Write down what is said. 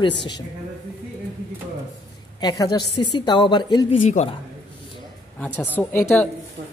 Registration 1000 CC, তাও আবার LPG করা। আচ্ছা, সো এটা।